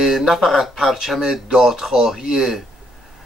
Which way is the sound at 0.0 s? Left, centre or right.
Centre.